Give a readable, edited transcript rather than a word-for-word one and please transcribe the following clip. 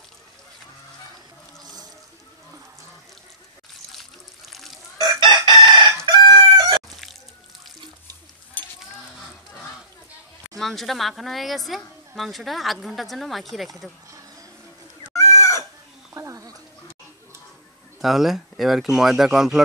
মাংসটা মাখানো হয়ে গেছে, মাংসটা আধ ঘন্টার জন্য মাখিয়ে রেখে দেবো। তাহলে এবার কি ময়দা কর্নফ্লাওয়ার?